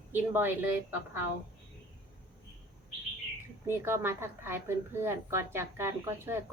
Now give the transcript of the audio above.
กินบ่อยเลยกะเพรา คลิปนี้ก็มาทักทายเพื่อนๆ ก่อนจากกันก็ช่วย